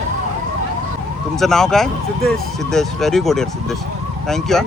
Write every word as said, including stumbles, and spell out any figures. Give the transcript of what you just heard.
तुमचं नाव काय? Siddhesh. Siddhesh, very good यार सिद्धेश, thank you.